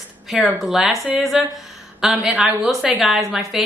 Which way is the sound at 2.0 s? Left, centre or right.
Centre.